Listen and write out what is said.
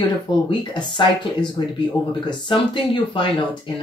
Beautiful week. A cycle is going to be over because something you find out in